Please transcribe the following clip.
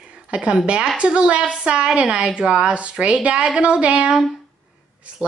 I come back to the left side and I draw a straight diagonal down,